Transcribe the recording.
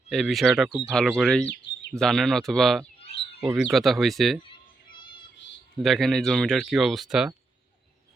এই বিষয়টা খুব ভালো করেই জানেন অথবা অভিজ্ঞতা হয়েছে। দেখেন এই জমিটার কি অবস্থা।